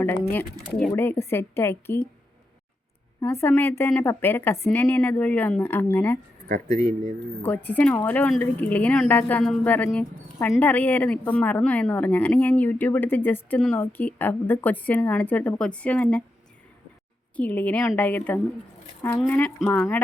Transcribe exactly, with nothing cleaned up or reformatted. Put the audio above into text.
കുടഞ്ഞ് കൂടെയൊക്കെ സെറ്റാക്കി. ആ സമയത്ത് തന്നെ പപ്പയുടെ കസിൻ അനിയൻ അതുവഴി വന്ന്. അങ്ങനെ കൊച്ചിച്ചൻ ഓല കൊണ്ടൊരു കിളീനെ ഉണ്ടാക്കാമെന്നും പറഞ്ഞ്, പണ്ടറിയായിരുന്നു ഇപ്പം മറന്നുപോയെന്ന് പറഞ്ഞു. അങ്ങനെ ഞാൻ യൂട്യൂബ് എടുത്ത് ജസ്റ്റ് ഒന്ന് നോക്കി, അത് കൊച്ചിച്ചന് കാണിച്ചു കൊടുത്തപ്പോൾ കൊച്ചിച്ചൻ തന്നെ കിളീനെ ഉണ്ടാക്കി തന്നു. അങ്ങനെ മാങ്ങ.